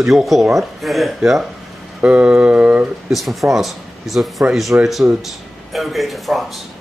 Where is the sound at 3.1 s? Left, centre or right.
Centre.